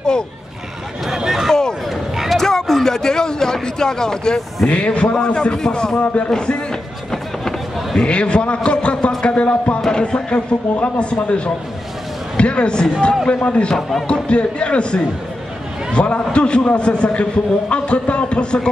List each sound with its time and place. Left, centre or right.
1.1 s a sound: centre
1.5 s a sound: centre
2.3 s speech: centre
4.6 s a man's voice: left
5.9 s speech: left
6.3 s a man's voice: left
7.1 s a sound: centre
8.0 s a man's voice: left
9.8 s a man's voice: centre
10.3 s a man's voice: left
13.7 s speech: centre
14.0 s a man's voice: left